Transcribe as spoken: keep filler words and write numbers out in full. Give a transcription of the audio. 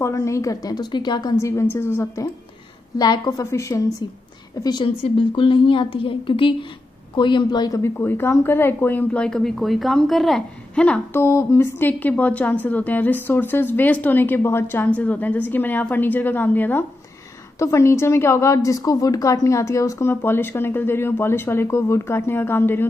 Follow नहीं करते हैं तो उसके क्या कंसिक्वेंसेज हो सकते हैं। Lack of efficiency, efficiency बिल्कुल नहीं आती है, क्योंकि कोई एम्प्लॉय कभी कोई काम कर रहा है, कोई एम्प्लॉय कभी कोई काम कर रहा है, है ना। तो मिस्टेक के बहुत चांसेस होते हैं, रिसोर्सेज वेस्ट होने के बहुत चांसेस होते हैं। जैसे कि मैंने यहाँ फर्नीचर का काम दिया था, तो फर्नीचर में क्या होगा, जिसको वुड काटनी आती है उसको मैं पॉलिश करने के लिए दे रही हूँ, पॉलिश वाले को वुड काटने का काम दे रही हूँ।